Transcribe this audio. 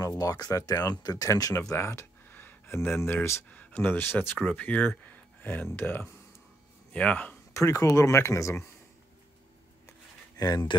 Locks that down, the tension of that. And then there's another set screw up here. And yeah, pretty cool little mechanism. And